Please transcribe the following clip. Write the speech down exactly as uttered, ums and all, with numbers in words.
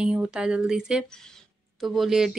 नहीं होता जल्दी से। तो वो लेटी।